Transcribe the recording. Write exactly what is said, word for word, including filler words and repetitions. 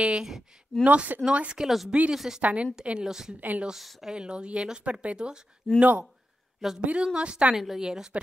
No, no es que los virus están en, en, los, en, los, en los hielos perpetuos, no. Los virus no están en los hielos.